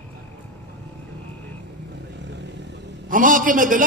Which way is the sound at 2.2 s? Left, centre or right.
Right.